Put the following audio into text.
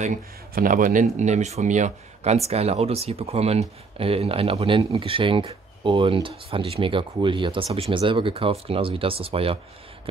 Von Abonnenten nämlich von mir ganz geile Autos hier bekommen in ein Abonnentengeschenk und das fand ich mega cool hier. Das habe ich mir selber gekauft, genauso wie das. Das war ja